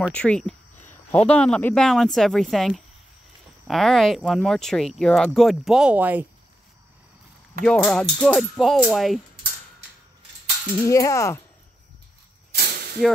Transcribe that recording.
More treat. Hold on, let me balance everything. All right, one more treat. You're a good boy. You're a good boy. Yeah. You're